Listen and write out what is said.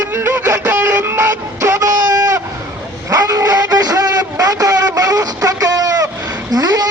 সিন্ডিকেটের মাধ্যমে বাংলাদেশের বাজার ব্যবস্থাকে।